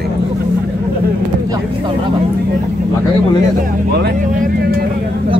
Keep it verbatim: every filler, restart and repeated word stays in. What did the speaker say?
Belakangnya boleh lihat? Boleh.